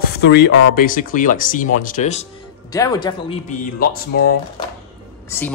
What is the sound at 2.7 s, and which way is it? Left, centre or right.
Speech, centre.